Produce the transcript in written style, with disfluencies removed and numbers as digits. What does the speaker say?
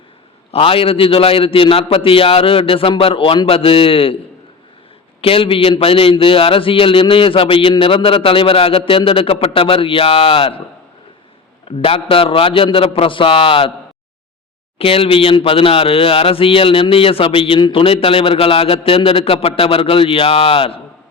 1946 December 9. கேள்வி எண் 15. அரசியல் நிர்ணய சபையின் நிரந்தர தலைவராக தேர்ந்தெடுக்கப்பட்டவர் யார்? டாக்டர் ராஜேந்திர பிரசாத். கேள்வி எண் 16. அரசியல் நிர்ணய சபையின் துணைத் தலைவர்களாக தேர்ந்தெடுக்கப்பட்டவர்கள் யார்?